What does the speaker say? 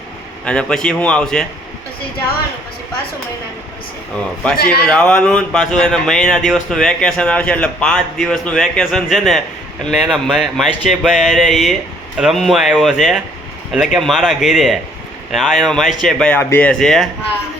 અને પછી શું આવશે? પછી જવાનું, પછી પાછું મહિનાનું પડશે. પાછી જવાનું ને પાછું એના મહિના દિવસનું વેકેશન આવશે, એટલે 5 દિવસનું વેકેશન છે ને, એટલે એના માસીભાઈ હારે એ રમવા આવ્યો છે, એટલે કે મારા ઘરે. અને આ એનો માસીભાઈ આ બે છે. હા.